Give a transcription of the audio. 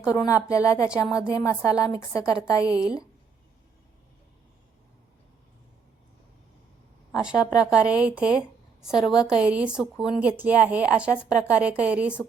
करून आपल्याला त्याच्यामध्ये मसाला मिक्स करता येईल. अशा प्रकारे इथे सर्व कैरी सुकवून घेतली आहे. अशाच प्रकारे कैरी.